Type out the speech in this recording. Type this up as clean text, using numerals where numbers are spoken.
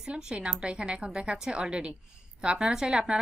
সেই নামটা এখানে এখন দেখাচ্ছে অলরেডি। তো আপনারা চাইলে আপনারা